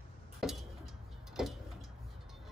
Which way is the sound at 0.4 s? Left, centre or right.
Centre.